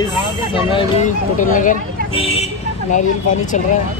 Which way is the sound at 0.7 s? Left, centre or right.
Left.